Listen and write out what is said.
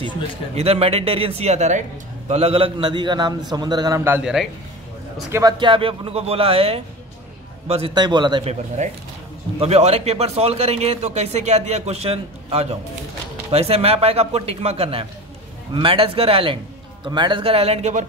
इधर मेडिटेरियन सी आता है, राइट। तो अलग अलग नदी का नाम, समुद्र का नाम डाल दिया, राइट। उसके बाद क्या अभी अपन को बोला है, बस इतना ही बोला था पेपर में, राइट। तो अभी और एक पेपर सॉल्व करेंगे, तो कैसे क्या दिया क्वेश्चन, आ जाओ। तो ऐसे मैप आएगा, आपको टिक मार्क करना है। मेडागास्कर आइलैंड, तो मेडागास्कर आइलैंड के ऊपर।